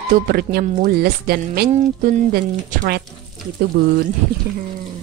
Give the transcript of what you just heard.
Itu perutnya mules dan mentun dan cret gitu, Bun.